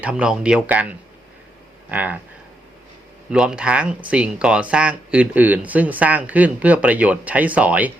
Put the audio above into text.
ทำนองเดียวกัน รวมทั้งสิ่งก่อสร้างอื่นๆ ซึ่งสร้างขึ้นเพื่อประโยชน์ใช้สอย